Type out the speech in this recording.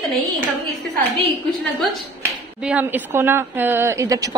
नहीं करूंगी इसके साथ भी कुछ ना कुछ। अभी हम इसको ना इधर छुपा।